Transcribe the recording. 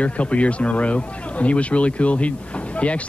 A couple years in a row, and he was really cool. He actually